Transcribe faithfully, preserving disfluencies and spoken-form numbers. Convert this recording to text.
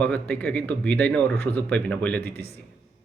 বাপের থেকে কিন্তু বিদায় নেওয়ারও সুযোগ পাইবি না বলে দিতেছি।